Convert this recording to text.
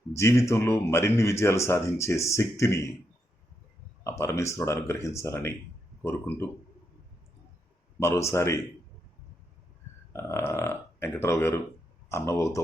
జీవితంలో మరిన్ని విజయాలు సాధించే శక్తిని ఆ పరమేశ్వరుడు అనుగ్రహించాలని కోరుకుంటూ మరోసారి వెంకట్రావు గారు అన్నవవుతూ.